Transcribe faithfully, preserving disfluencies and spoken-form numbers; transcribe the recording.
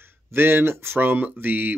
Then from the